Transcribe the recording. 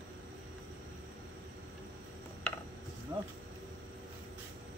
No.